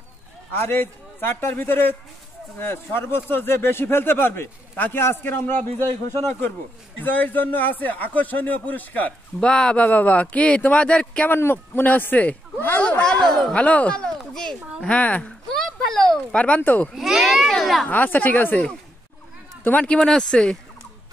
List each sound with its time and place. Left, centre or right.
0.5 s speech: left
7.0 s speech: left
11.2 s speech: left
13.0 s speech: centre
15.5 s a sound: centre
16.3 s speech: centre
16.9 s a child's voice: centre
17.8 s speech: left; by 20.5 s centre